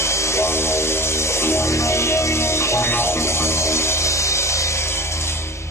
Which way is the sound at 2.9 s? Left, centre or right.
Left.